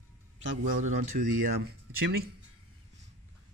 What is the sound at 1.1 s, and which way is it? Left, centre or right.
Speech, right.